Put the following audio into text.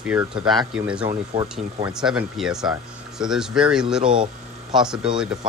To vacuum is only 14.7 psi. So there's very little possibility to find.